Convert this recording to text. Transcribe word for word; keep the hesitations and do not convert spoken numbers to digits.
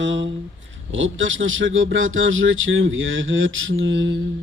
Obdarz naszego brata życiem wiecznym.